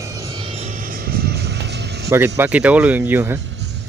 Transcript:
બાકી તો ઓલું ગયું હે.